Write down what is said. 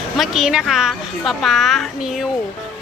เมื่อกี้นะคะป๊าป๊านิว